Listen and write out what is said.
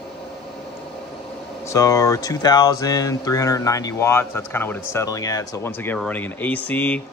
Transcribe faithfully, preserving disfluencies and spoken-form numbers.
So two thousand three hundred ninety watts, that's kind of what it's settling at. So once again, we're running an A C.